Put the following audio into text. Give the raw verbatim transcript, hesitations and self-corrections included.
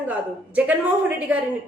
కాదు, జగన్మోహన్ రెడ్డి గారి.